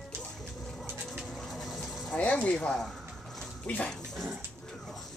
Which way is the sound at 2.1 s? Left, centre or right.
Centre.